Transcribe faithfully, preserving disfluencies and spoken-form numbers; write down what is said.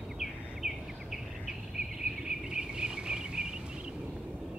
(no speech)